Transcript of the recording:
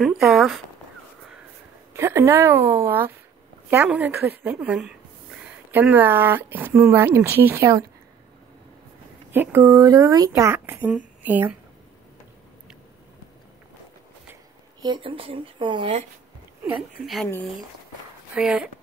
Stuff. Took another roll off. That was a Christmas one. Them rocks, move out them seashells. Get good Jackson there. Here's some Sims 4. Got some pennies. I got.